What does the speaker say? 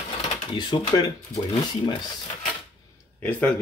Y súper buenísimas. Estas.